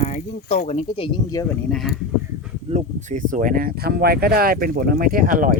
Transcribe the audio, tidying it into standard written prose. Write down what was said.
ยิ่งโตกว่านี้ก็จะยิ่งเยอะกว่านี้นะฮะ ลูกสวยๆนะทำไว้ก็ได้เป็นผลไม้ที่อร่อย